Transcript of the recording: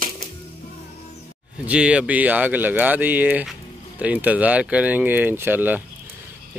जी अभी आग लगा दी है तो इंतज़ार करेंगे इंशाल्लाह।